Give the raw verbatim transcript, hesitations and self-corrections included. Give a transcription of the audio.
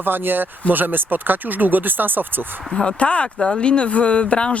Możemy spotkać już długodystansowców. No tak, no, liny w branży.